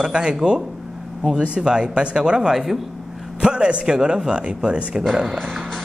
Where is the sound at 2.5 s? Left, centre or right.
Centre.